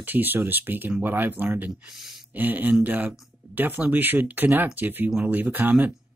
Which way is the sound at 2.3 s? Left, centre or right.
Right.